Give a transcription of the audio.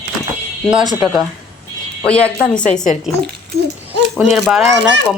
900 টাকা, ওই একদমই চাইছে আর কি, উনি আর বাড়ায়ও না কম।